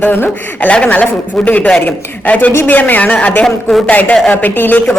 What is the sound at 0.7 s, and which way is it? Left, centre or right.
A woman's voice, left.